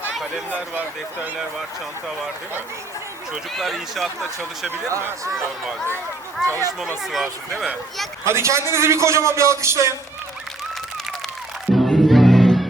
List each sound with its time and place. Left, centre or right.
0.1 s a sound: centre
0.5 s speech: right
3.5 s speech: centre
4.9 s a man's voice: right
6.5 s speech: right
6.8 s speech: centre
8.2 s a man's voice: right
11.9 s music: centre